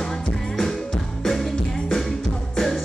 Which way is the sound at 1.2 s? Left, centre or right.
Centre.